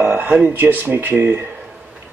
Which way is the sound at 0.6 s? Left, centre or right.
Right.